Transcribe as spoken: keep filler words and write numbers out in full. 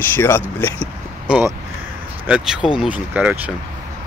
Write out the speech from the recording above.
Ад, блядь. Вот. Этот чехол нужен, короче.